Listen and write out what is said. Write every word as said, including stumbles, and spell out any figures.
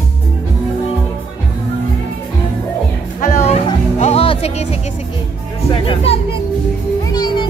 Hello. Oo, sige, sige, sige. Second.